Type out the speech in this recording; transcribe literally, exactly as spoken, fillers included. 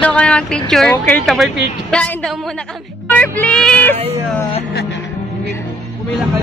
Daw kami mag-picture. Okay, tabay picture. Kain daw muna kami. Please! Pumila kayo.